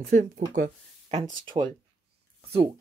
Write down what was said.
Film gucke. Ganz toll. So.